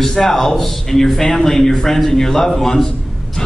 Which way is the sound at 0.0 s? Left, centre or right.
Centre.